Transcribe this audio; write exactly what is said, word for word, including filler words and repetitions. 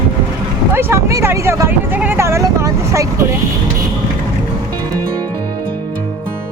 ওই সামনেই দাঁড়িয়ে যাও, গাড়িটা যেখানে দাঁড়ালো বাঁ সাইড করে।